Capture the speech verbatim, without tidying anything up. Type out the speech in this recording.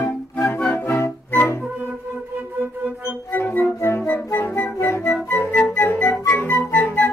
(no speech)